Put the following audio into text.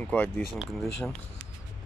In quite decent condition.